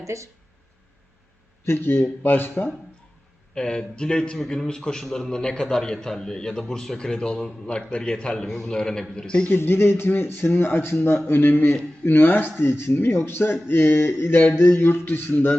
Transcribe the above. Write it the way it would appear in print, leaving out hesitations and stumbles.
Peki başka? Dil eğitimi günümüz koşullarında ne kadar yeterli ya da burs ve kredi olanakları yeterli mi? Bunu öğrenebiliriz. Peki dil eğitimi senin açından önemi üniversite için mi yoksa ileride yurt dışında?